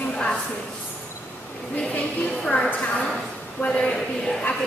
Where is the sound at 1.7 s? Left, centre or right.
Centre.